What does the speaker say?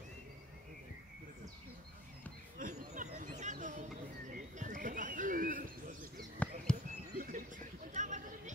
Und dabei bitte nicht.